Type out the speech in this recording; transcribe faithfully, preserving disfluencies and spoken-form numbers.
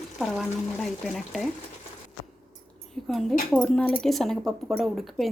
పరమాన్నం కూడా అయిపోయినట్టే. ఇదిగోండి, పూర్ణాలకి శనగపప్పు కూడా ఉడికిపోయింది.